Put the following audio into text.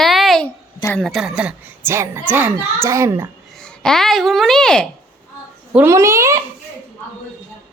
এই দাঁড়ান না, দাঁড়ান দাঁড়ান, যান না যান না যান না। এই হুরমুনি, হুরমুনি।